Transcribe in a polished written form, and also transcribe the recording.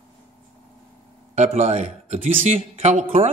Apply a DC current.